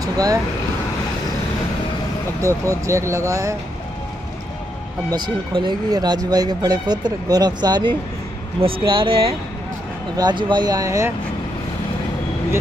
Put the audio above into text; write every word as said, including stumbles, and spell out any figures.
चुका है। अब देखो जैक लगा है, अब मशीन खोलेगी। ये राजू भाई के बड़े पुत्र गौरव साहनी मुस्कुरा रहे हैं। अब राजू भाई आए हैं। ये।